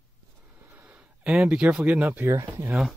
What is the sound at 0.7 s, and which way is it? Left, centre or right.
Speech, right.